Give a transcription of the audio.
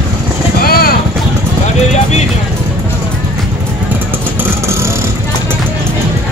Ah, ya vino.